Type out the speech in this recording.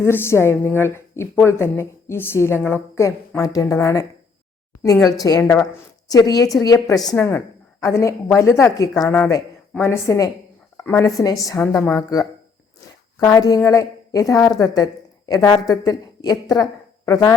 തീർച്ചയായും നിങ്ങൾ ഇപ്പോൾ തന്നെ ഈ ശീലങ്ങളൊക്കെ മാറ്റേണ്ടതാണ്. നിങ്ങൾ ചെയ്യേണ്ടവ: ചെറിയ ചെറിയ പ്രശ്നങ്ങൾ അതിനെ വലുതാക്കി കാണാതെ മനസ്സിനെ ശാന്തമാക്കുക. കാര്യങ്ങളെ യഥാർത്ഥത്തിൽ എത്ര പ്രധാന.